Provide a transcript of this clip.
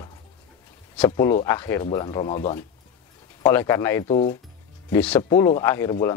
10 akhir bulan Ramadan. Oleh karena itu, di 10 akhir bulan